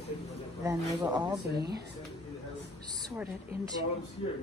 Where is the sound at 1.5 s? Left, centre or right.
Right.